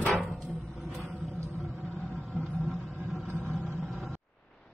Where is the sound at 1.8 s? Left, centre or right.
Centre.